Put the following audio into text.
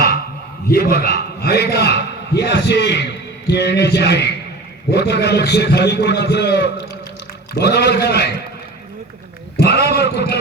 हे बघा, आहे का? हे असे खेळण्याचे आहे. होतं का लक्ष खाली कोणाचं? बरोबर का नाही? बराबर कुठं?